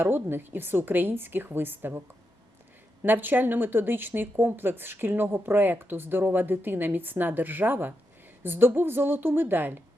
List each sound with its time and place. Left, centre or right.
0.0 s speech: right